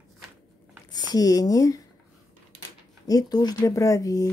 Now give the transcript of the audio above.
Тени и тушь для бровей.